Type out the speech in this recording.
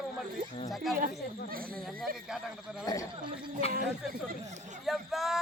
எங்க கேட்டாங்க நல்லா. எப்பா.